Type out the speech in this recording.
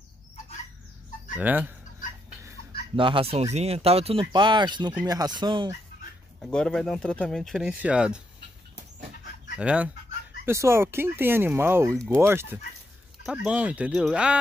Tá vendo? Dá uma raçãozinha. Tava tudo no pasto, não comia ração. Agora vai dar um tratamento diferenciado. Tá vendo? Pessoal, quem tem animal e gosta, tá bom, entendeu? Ah,